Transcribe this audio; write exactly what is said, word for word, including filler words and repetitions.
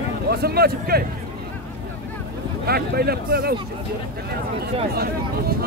Osonma chipkay. Tak baylab qo'y.